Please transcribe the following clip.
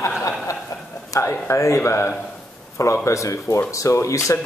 I have a follow-up question before. So you said